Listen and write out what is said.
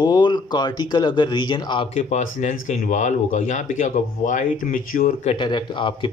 Whole cortical अगर reason आपके पास lens का इन्वॉल्व होगा, यहाँ पे क्या होगा, white mature cataract आपके।